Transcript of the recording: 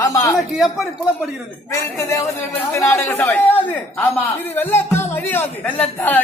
உனக்கு எப்படி புலப்படுகிறது? விருத்த தேவதை விருத்த நாடக சபை. ஆமா, இது வெள்ளத்தால் அழியாது. வெள்ளத்தால்.